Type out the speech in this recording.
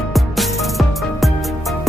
(no speech)